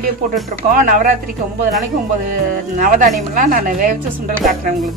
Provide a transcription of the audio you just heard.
Video போட்டுட்ருக்கோம். நவராத்திரிக்கு 9 நாளைக்கு 9 நவதானியமெல்லாம் நான் வேக வச்ச சுண்டல் காட்டுறேன் உங்களுக்கு.